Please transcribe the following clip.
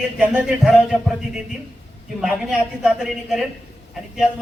त्यांना ते ठरावाच्या प्रती देतील, ती मागणी अति तातडीने करेल आणि त्याच.